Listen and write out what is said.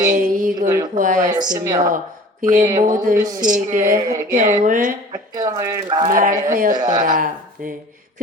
이익을 구하였으며 그의 모든 시에게 화평을 말하였더라. 네.